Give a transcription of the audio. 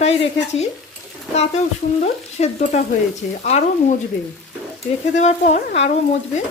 তাই রেখেছি, তাতেও সুন্দর সেদ্ধটা হয়েছে। আরও মজবে, রেখে দেওয়ার পর আরও মজবে।